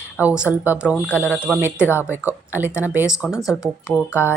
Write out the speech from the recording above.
ಅವು ಸ್ವಲ್ಪ brown colour ಅಥವಾ ಮೆತ್ತಗಾಗಬೇಕು. ಅಲ್ಲಿ ತನಕ ಬೇಯಿಸ್ಕೊಂಡು ಒಂದು ಸ್ವಲ್ಪ ಉಪ್ಪು, ಖಾರ.